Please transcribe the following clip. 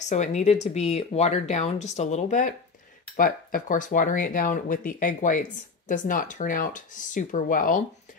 So it needed to be watered down just a little bit, but of course watering it down with the egg whites does not turn out super well.